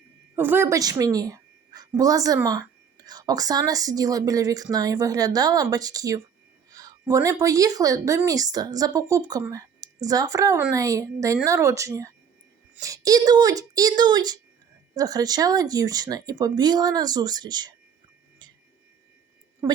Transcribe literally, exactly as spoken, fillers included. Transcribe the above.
Вибач мені. Була зима. Оксана сиділа біля вікна і виглядала батьків. Вони поїхали до міста за покупками. Завтра в неї день народження. Ідуть, ідуть, закричала дівчина і побігла назустріч.